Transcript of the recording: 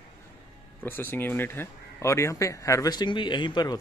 Processing unit है और यहाँ पे हार्वेस्टिंग भी यहीं पर होता।